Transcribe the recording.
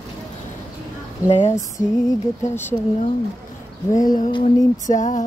להשיג את השלום ולא נמצא.